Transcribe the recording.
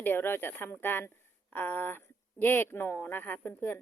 เดี๋ยวเราจะทำการ แยกหน่อนะคะเพื่อนๆ